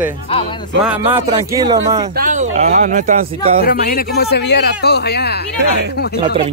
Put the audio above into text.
Ah, bueno, más tranquilo, más. Ajá, no es transitado. Pero imagine cómo se viera todos allá.